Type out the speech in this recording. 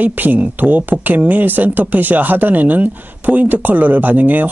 Piping, 도어 포켓 및 센터 fascia 하단에는 포인트 컬러를 반영해.